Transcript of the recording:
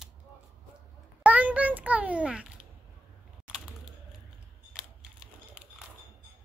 बंद करना.